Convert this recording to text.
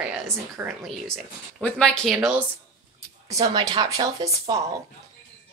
Isn't currently using. With my candles, so my top shelf is fall.